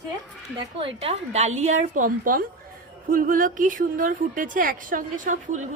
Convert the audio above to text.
দেখো এটা ডালিয়ার পমপম, ফুলগুলো কি সুন্দর ফুটেছে একসঙ্গে সব ফুলগুলো।